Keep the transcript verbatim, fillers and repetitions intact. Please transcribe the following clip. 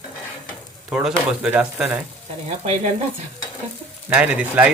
थोडंसं बसलो, जास्त नाही. कारण ह्या पहिल्यांदाच. नाही नाही, ते स्लाइस.